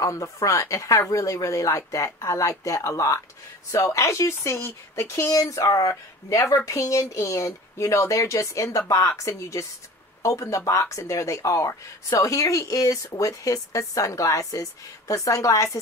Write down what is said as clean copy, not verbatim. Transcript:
On the front, and I really, really like that. I like that a lot. So as you see, the Kens are never pinned in. You know, they're just in the box, and you just open the box and there they are. So here he is with his sunglasses. The sunglasses